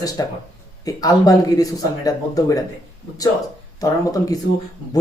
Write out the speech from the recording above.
চেষ্টা কর। এই আলবালগিরি সোশ্যাল মিডিয়াত বন্ধ করে দে, বুঝছস? তোরার মতন কিছু।